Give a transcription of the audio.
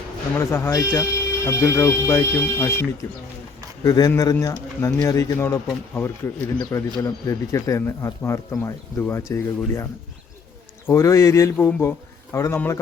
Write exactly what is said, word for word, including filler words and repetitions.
നമ്മളെ സഹായിച്ച അബ്ദുൾ റൌഫ് ഭായ്ക്കും അഷ്മിക്കും ഹൃദയം നിറഞ്ഞ നന്ദി അറിയിക്കുന്നതോടൊപ്പം അവർക്ക് ഇതിന്റെ പ്രതിഫലം ലഭിക്കട്ടെ എന്ന് ആത്മാർത്ഥമായി ദുവാ ചെയ്യുക കൂടിയാണ്. ഓരോ ഏരിയയിൽ പോകുമ്പോൾ അവിടെ നമ്മളെ.